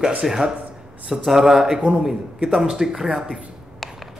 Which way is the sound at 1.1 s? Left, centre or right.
Centre.